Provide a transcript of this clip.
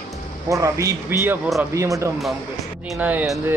போடுறா, பியை போடுறா, பியை மட்டும் நமக்கு பார்த்தீங்கன்னா வந்து.